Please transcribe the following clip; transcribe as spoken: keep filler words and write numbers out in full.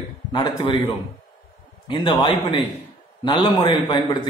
நடத்தி வருகிறோம். இந்த வாய்ப்பினை நல்ல முறையில் பயன்படுத்தி.